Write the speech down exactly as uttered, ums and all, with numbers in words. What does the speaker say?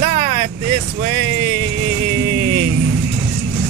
Life this way.